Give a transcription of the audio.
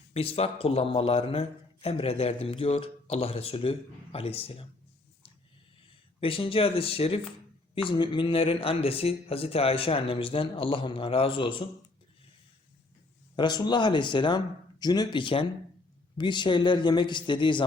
Misvak kullanmalarını emrederdim diyor Allah Resulü aleyhisselam. Beşinci hadis-i şerif biz müminlerin annesi Hazreti Ayşe annemizden, Allah ondan razı olsun. Resulullah aleyhisselam cünüp iken bir şeyler yemek istediği zaman